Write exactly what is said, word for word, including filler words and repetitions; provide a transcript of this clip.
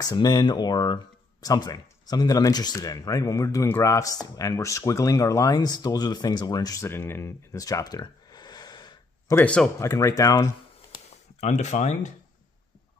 A min, or something. Something that I'm interested in, right? When we're doing graphs and we're squiggling our lines, those are the things that we're interested in in, in this chapter. Okay, so I can write down undefined.